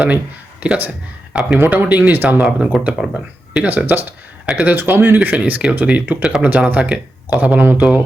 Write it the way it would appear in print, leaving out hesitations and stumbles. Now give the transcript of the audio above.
নেই, ঠিক আছে? আপনি মোটামুটি ইংলিশ জানলেও আবেদন করতে পারবেন, ঠিক আছে? জাস্ট একটা কমিউনিকেশন স্কিল যদি টুকটাক আপনার জানা থাকে, কথা বলার মতো।